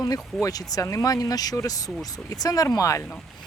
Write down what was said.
Не хочеться, нема ні на що ресурсу. І це нормально.